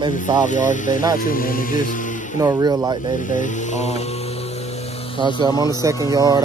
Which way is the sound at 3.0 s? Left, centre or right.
Left.